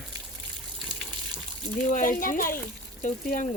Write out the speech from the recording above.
दिवाळीची संध्याकाळी. चौथी आंघोळ.